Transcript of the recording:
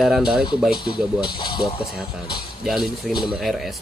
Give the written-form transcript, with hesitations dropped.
Peredaran darah itu baik juga buat kesehatan. Jangan ini sering minum air es.